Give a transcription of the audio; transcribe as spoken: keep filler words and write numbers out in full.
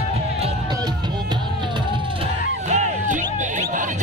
একটাই স্লোগান।